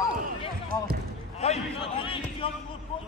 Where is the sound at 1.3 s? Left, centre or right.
Centre.